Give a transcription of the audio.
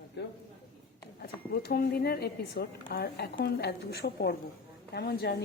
আচ্ছা, প্রথম দিনের এপিসোড আর এখন 200 পর্ব, কেমন জার্নি?